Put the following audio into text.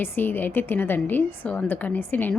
అయితే తినదండి. సో అందుకనేసి నేను.